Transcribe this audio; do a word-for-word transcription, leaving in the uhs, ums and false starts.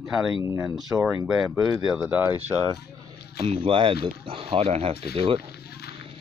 Cutting and sawing bamboo the other day, so I'm glad that I don't have to do it.